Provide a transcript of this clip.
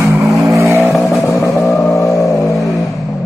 (no speech)